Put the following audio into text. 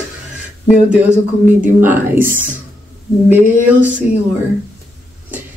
Meu Deus, eu comi demais. Meu senhor.